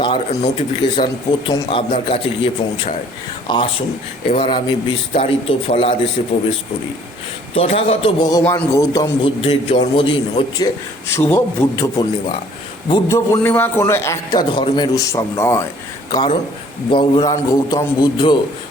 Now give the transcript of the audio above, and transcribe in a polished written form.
তার নোটিফিকেশান প্রথম আপনার কাছে গিয়ে পৌঁছায়। আসুন এবার আমি বিস্তারিত ফলাদেশে প্রবেশ করি। তথাগত ভগবান গৌতম বুদ্ধের জন্মদিন হচ্ছে শুভ বুদ্ধ পূর্ণিমা। বুদ্ধ পূর্ণিমা কোনো একটা ধর্মের উৎসব নয়, কারণ ভগবান গৌতম বুদ্ধ